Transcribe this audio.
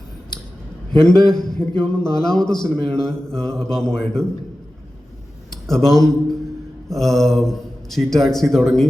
എനിക്ക് തോന്നുന്നു നാലാമത്തെ സിനിമയാണ് അബാമുമായിട്ട്. അബാം ചീ ടാക്സി തുടങ്ങി.